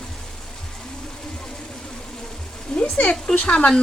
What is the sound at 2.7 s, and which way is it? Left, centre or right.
Speech, left.